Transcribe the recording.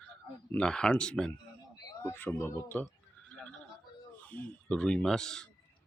না হান্টসম্যান খুব সম্ভবত রুই মাছ।